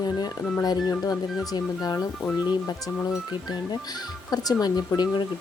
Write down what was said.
ഞാൻ നമ്മൾ അരിഞ്ഞുകൊണ്ട് വന്നിരുന്ന ചേമ്പുംതാളും ഉള്ളിയും പച്ചമുളകും ഒക്കെ ഇട്ടുകൊണ്ട് കുറച്ച് മഞ്ഞൾപ്പൊടിയും കൂടെ.